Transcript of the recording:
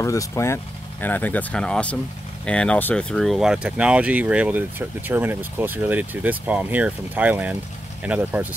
This plant, and I think that's kind of awesome. And also through a lot of technology, we were able to determine it was closely related to this palm here from Thailand and other parts of